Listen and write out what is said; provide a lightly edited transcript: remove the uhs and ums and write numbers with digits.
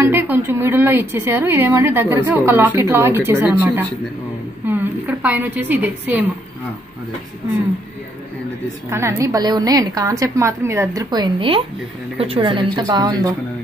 అంటే కొంచెం మిడిల్ లో ఇచ్చేసారు. ఇదేమంటే దగ్గరగా ఒక లాకెట్ లాగా ఇచ్చేసారు అనమాట. ఇక్కడ పైన వచ్చేసి ఇదే సేమ్. కానీ అన్ని భలే ఉన్నాయండి. కాన్సెప్ట్ మాత్రం ఇది అదిరిపోయింది. ఇక్కడ చూడండి ఎంత బాగుందో.